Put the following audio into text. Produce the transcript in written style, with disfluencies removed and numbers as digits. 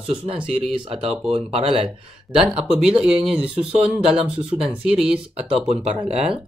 Susunan series ataupun paralel. Dan apabila ianya disusun dalam susunan series ataupun paralel,